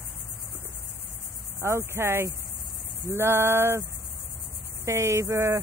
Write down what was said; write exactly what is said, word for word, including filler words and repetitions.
Okay. Love, favor.